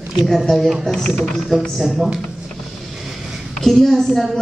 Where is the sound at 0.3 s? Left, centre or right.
Centre.